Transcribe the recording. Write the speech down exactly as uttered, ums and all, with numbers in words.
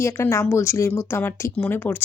একটা নাম বলছিল, এই মুহূর্তে আমার ঠিক মনে পড়ছে।